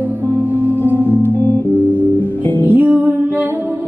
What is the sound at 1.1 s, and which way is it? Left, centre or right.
Music, left.